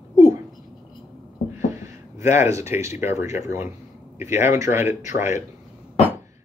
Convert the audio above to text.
Ooh. That is a tasty beverage, everyone. If you haven't tried it, try it.